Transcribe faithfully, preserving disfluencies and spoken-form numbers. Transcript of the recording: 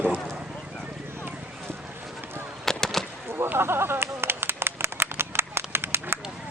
Wow.